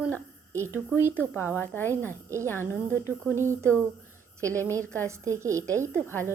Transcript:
এটুকুই তো পাওয়া, তাই না? এই আনন্দটুকুনিই তো ছেলেমেয়ের কাছ থেকে, এটাই তো ভালো।